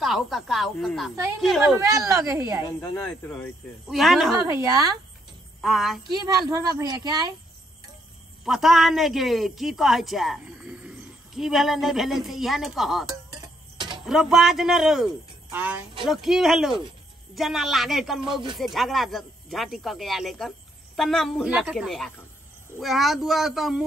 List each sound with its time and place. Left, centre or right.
0.0 s a man's voice: centre
1.8 s speech: centre
2.6 s a man's voice: centre
4.6 s speech: centre
5.6 s a man's voice: centre
6.1 s speech: centre
8.5 s a man's voice: centre
13.3 s a sound: centre
14.0 s a man's voice: centre